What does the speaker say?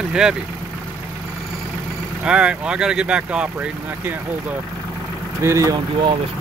Heavy. All right, well, I got to get back to operating. I can't hold the video and do all this.